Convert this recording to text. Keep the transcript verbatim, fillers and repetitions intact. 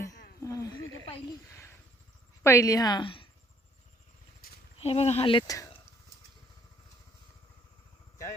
हां. पहिली, हां. हे बघा, आलेत.